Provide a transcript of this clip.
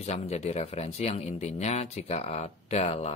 Bisa menjadi referensi yang intinya jika ada